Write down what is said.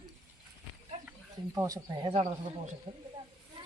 तुम्ही पाहू शकता, ह्या झाडाला सुद्धा पाहू शकता.